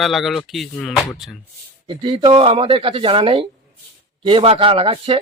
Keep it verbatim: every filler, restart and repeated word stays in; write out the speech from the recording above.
লাগালো কি মনে করছেন? এটি তো আমাদের কাছে জানা নেই কে বা কারা লাগাচ্ছে।